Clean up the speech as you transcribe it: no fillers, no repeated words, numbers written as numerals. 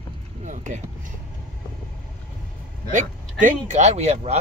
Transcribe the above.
Okay. Thank God we have Rob.